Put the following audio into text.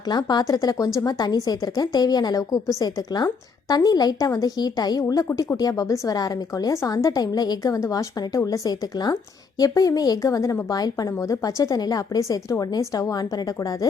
பாத்திரத்தில் கொஞ்சமாக தண்ணி சேர்த்துருக்கேன். தேவையான அளவுக்கு உப்பு சேர்த்துக்கலாம். தண்ணி லைட்டாக வந்து ஹீட் ஆகி உள்ள குட்டி குட்டியாக பபிள்ஸ் வர ஆரம்பிக்கும் இல்லையா? ஸோ அந்த டைமில் எக்கை வந்து வாஷ் பண்ணிட்டு உள்ளே சேர்த்துக்கலாம். எப்பயுமே எக்கை வந்து நம்ம பாயில் பண்ணும்போது பச்சை தண்ணியில் அப்படியே சேர்த்துட்டு உடனே ஸ்டவ் ஆன் பண்ணிடக்கூடாது.